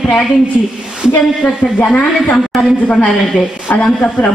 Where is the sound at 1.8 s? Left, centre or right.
Left.